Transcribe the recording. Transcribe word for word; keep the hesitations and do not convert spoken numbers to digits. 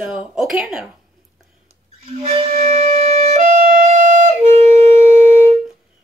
O Canada.